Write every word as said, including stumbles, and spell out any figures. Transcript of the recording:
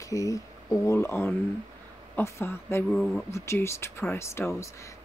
All on offer. They were all reduced price dolls.